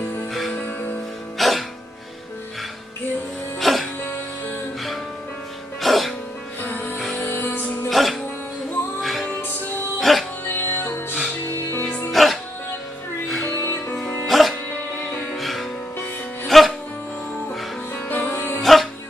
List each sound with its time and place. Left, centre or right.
0.0 s music: left
1.4 s music: centre
3.5 s music: centre
5.8 s music: centre
6.6 s music: left
7.9 s music: centre
10.5 s music: left
12.1 s music: centre
13.7 s music: left
14.2 s music: centre
18.0 s music: left
18.6 s music: centre